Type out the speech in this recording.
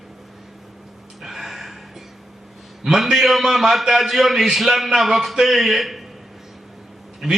મંદિરોમાં માતાજીઓ ઇસ્લામના વખતે.